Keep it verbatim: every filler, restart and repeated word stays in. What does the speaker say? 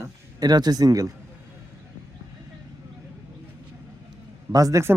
এটা হচ্ছে সিঙ্গেল। বাস দেখছেন।